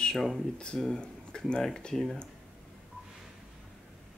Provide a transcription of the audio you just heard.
Show it's connected.